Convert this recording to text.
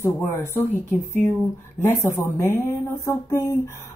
The word, so he can feel less of a man or something.